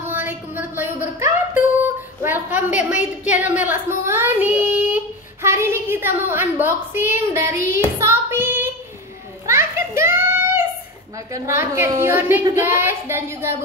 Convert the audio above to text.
Assalamualaikum warahmatullahi wabarakatuh. Welcome back my YouTube channel Merla Asmawani. Hari ini kita mau unboxing dari Shopee raket guys. Makan raket Yonex guys, dan juga.